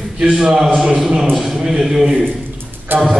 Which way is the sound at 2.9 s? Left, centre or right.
Right.